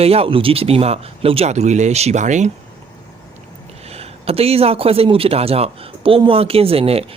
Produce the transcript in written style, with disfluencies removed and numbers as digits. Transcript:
ရောက်လူကြီးဖြစ်ပြီးမှလုပ်ကြသူတွေလည်းရှိပါတယ်။အသေးစားခွဲစိတ်မှုဖြစ်တာကြောင့်ပိုးမွားကင်းစင်တဲ့။